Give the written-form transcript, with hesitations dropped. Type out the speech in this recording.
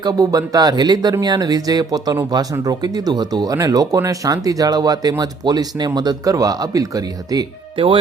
કાબુ બનતા રેલી દરમિયાન વિજયે પોતાનું ભાષણ રોકી દીધું હતું અને લોકોને શાંતિ જાળવવા તેમજ પોલીસને મદદ કરવા અપીલ કરી હતી. તેઓએ.